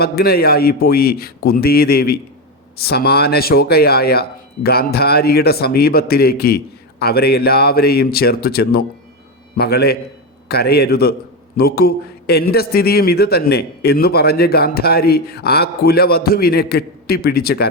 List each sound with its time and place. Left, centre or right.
0.0 s a man's voice: left